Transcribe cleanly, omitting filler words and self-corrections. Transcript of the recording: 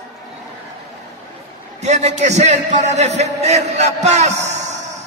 Tiene que ser para defender la paz.